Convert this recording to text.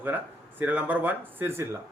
ఓకేనా? Serial number 1 Sircilla.